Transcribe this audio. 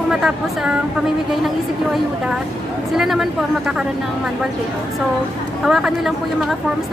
Matapos ang pamimigay ng ECQ Ayuda, sila naman po ang magkakaroon ng manual payout. So, hawakan niyo lang po yung mga forms.